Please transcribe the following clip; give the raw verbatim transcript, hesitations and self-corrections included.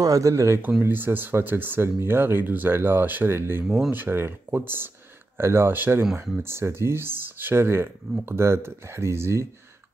هذا اللي غيكون من ليساسفة حتى السالمية، غيدوز على شارع الليمون، شارع القدس، على شارع محمد السادس، شارع مقداد الحريزي.